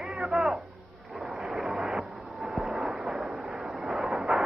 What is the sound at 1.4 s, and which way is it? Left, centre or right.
Vehicle, centre.